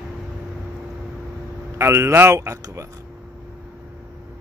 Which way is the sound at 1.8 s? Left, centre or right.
Right.